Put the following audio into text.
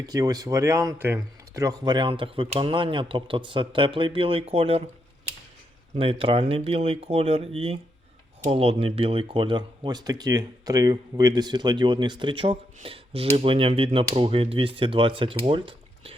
Такі ось варіанти в трьох варіантах виконання, тобто це теплий білий колір, нейтральний білий колір і холодний білий колір. Ось такі три види світлодіодних стрічок з живленням від напруги 220 вольт.